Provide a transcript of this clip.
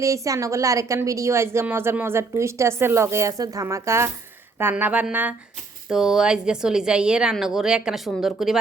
এসে আন্না করলে আরেকখান ভিডিও। আজকে মজার মজার টুইস্ট আছে, লগে আছে ধামাকা রান্না বান্না। তো আজকে চলে যাইয়ে রান্না করে একখানা সুন্দর করে।